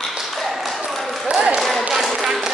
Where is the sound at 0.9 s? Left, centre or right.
Centre.